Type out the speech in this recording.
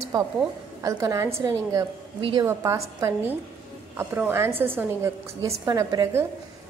பார்ப்போம். அதுக்கான ஆன்சரை நீங்கள் வீடியோவை பாஸ் பண்ணி அப்புறம் ஆன்சர்ஸை நீங்கள் கெஸ் பண்ண பிறகு.